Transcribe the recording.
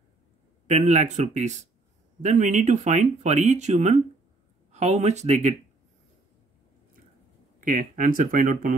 10 lakhs rupees. Then we need to find for each human how much they get. Okay, answer find out.